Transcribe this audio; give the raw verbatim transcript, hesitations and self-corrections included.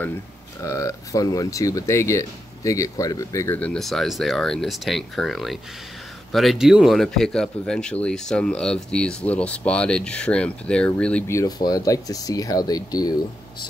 Uh, fun one too, but they get they get quite a bit bigger than the size they are in this tank currently. But I do want to pick up eventually some of these little spotted shrimp. They're really beautiful. I'd like to see how they do. So.